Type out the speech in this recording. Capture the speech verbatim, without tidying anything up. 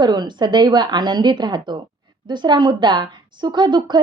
करून सदैव आनंदित राहतो. दुसरा मुद्दा, सुख दुःख.